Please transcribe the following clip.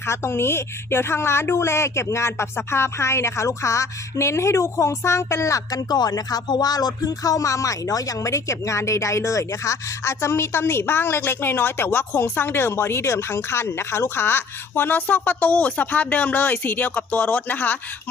คะตรงนี้เดี๋ยวทางร้านดูแลเก็บงานปรับสภาพให้นะคะ ลูกค้าเน้นให้ดูโครงสร้างเป็นหลักกันก่อนนะคะ เพราะว่ารถเพิ่งเข้ามาใหม่เนาะยังไม่ได้เก็บงานใด ๆ เลยนะคะ อาจจะมีตำหนิบ้างเล็กๆ น้อยๆแต่ว่าโครงสร้างเดิมบอดี้เดิมทั้งคันนะคะ ลูกค้าหัวน็อตซอกประตูสภาพเดิมเลยสีเดียวกับตัวรถนะคะ